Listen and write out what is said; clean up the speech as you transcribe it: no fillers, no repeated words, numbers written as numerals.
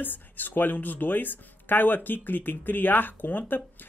Escolhe um dos dois. Caiu aqui, clica em criar conta.